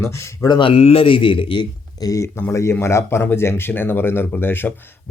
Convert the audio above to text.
ഇവിടെ നല്ല രീതിയിൽ ഈ നമ്മൾ ഈ മലാപ്പറമ്പ് ജംഗ്ഷൻ എന്ന് പറയുന്ന ഒരു പ്രദേശം.